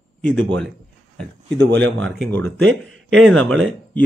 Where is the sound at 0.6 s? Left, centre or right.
Centre.